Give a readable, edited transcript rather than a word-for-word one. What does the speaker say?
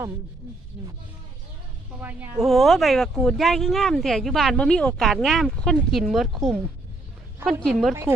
เพราะว่ายา โอ้โหใบมะกรูดยายคืองามแท้อยู่บ้านบ่มีโอกาสงาม คนกินหมดคุ้ม คนกินหมดคุ้ม